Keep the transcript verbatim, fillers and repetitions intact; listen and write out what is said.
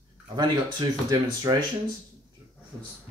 I've only got two for demonstrations.